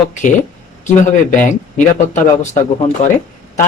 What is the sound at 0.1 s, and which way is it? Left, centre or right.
Speech, left.